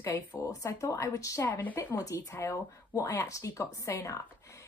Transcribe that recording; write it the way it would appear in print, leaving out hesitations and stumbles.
Go for. So I thought I would share in a bit more detail what I actually got sewn up.